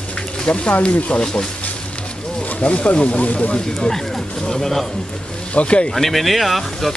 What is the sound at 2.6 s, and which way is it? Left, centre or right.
Speech, left.